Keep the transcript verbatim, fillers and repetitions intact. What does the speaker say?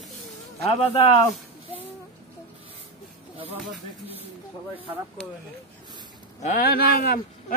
আবার দাও, আবার দেখি সবাই খারাপ করবে না। হ্যাঁ না না।